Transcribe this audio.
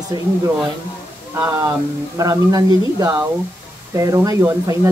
Mr. Ingrown, maraming nanliligaw, pero ngayon, final.